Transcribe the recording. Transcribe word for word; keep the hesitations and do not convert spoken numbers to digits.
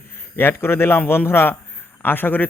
Add করে দিলাম। বন্ধুরা, আশা করি।